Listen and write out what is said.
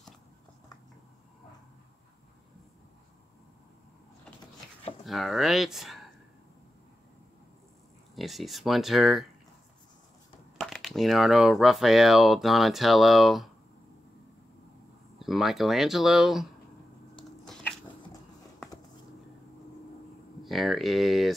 All right. You see Splinter, Leonardo, Raphael, Donatello, Michelangelo. There is